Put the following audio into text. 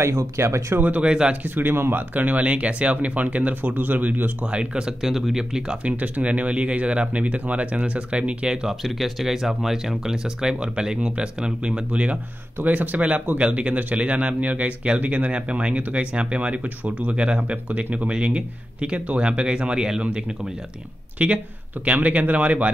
I hope कि आप अच्छे होंगे। तो गाइस आज की इस वीडियो में हम बात करने वाले हैं कैसे आप अपने फ़ोन के अंदर फोटोज़ और वीडियोस को हाइड कर सकते हैं। तो वीडियो आपके लिए काफ़ी इंटरेस्टिंग रहने वाली है। गाइस अगर आपने अभी तक हमारा चैनल सब्सक्राइब नहीं किया है तो आपसे रिक्वेस्ट है गाइस आप हमारे चैनल को करें सब्सक्राइब और बेल आइकन को प्रेस करना बिल्कुल मत भूलिएगा। तो गाइस सबसे पहले आपको गैलरी के अंदर चले जाना है अपने, और गाइस गैलरी के अंदर यहाँ पे हम आएंगे तो गाइस यहाँ पे हमारे कुछ फोटो वगैरह यहाँ पे आपको देखने को मिल जाएंगे, ठीक है। तो यहाँ पे गाइस हमारी एल्बम देखने को मिल जाती है, ठीक है। तो कैमरे के अंदर हमारे बारे